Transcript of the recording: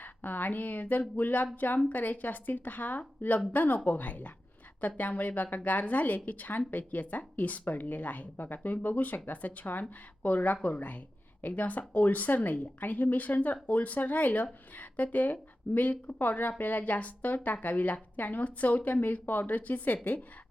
आणि जर गुलाबजाम करायचे असतील तर हा लगदा नको व्हायला, तर त्यामुळे बघा गार झाले की छानपैकी याचा किस पडलेला आहे. बघा तुम्ही बघू शकता असं छान कोरडा कोरडा आहे, एकदम असा ओलसर नाही आहे. आणि हे मिश्रण जर ओलसर राहिलं तर ते मिल्क पावडर आपल्याला जास्त टाकावी लागते आणि मग चव त्या मिल्क पावडरचीच येते.